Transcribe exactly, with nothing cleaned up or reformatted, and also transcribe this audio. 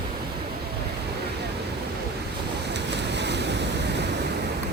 (no speech)